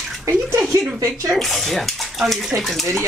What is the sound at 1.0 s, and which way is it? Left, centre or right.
Speech, right.